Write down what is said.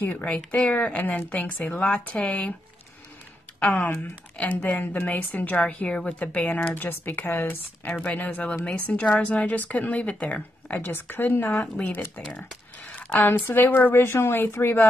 Cute right there. And then thanks a latte. And then the mason jar here with the banner, just because everybody knows I love mason jars and I just couldn't leave it there. I just could not leave it there. So they were originally $3.